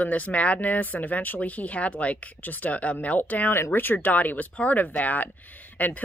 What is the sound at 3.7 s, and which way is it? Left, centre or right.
Speech, left.